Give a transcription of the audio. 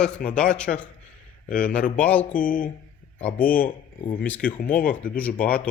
На дачах, на рибалку або в міських умовах, де дуже багато.